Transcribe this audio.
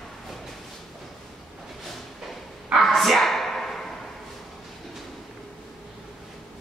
Akcja!